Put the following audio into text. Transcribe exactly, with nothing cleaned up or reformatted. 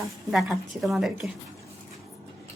দেখাচ্ছি তোমাদেরকে।